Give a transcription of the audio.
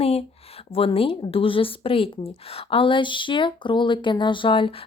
Вони дуже спритні, але ще кролики, на жаль,